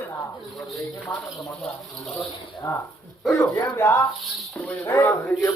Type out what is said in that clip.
అయ్యో. ఏమిరా?